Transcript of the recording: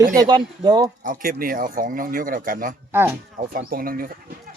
ไปก่อนเดี๋ยว เอาคลิปนี้เอาของน้องนิ้วกันแล้วกันเนาะ อ่า เอาฟันปงน้องนิ้ว